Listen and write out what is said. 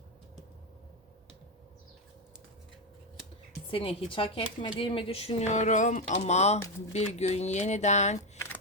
Seni hiç hak etmediğimi düşünüyorum ama bir gün yeniden